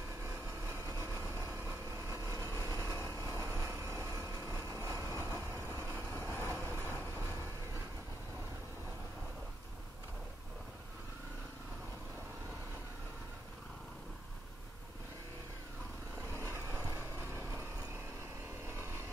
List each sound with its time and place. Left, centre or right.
0.7 s vehicle: right
2.5 s vehicle: left
2.8 s vehicle: right
16.3 s vehicle: right
18.7 s vehicle: right